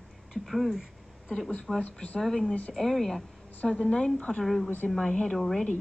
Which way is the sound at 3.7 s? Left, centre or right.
Left.